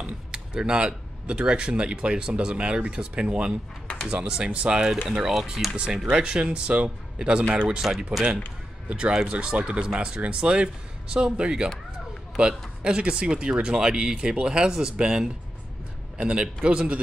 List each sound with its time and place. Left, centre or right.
0.3 s speech: centre
3.8 s a sound: centre
4.1 s speech: centre
5.3 s speech: centre
5.8 s speech: centre
8.8 s speech: right